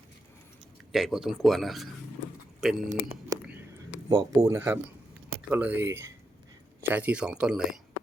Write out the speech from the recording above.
ใหญ่พอสมควรนะ เป็น บ่อปูนนะครับ ก็เลย ใช้ที่สองต้นเลย